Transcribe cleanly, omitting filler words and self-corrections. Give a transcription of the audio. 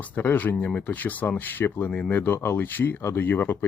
Спостереженнями, то чесан щеплений не до аличі, а до європейської.